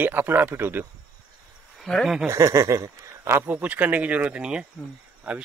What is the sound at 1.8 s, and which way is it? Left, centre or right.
Speech, centre.